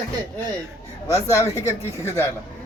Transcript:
এই বাচ্চা, আমি এখানে কি করে দাঁড়ালাম?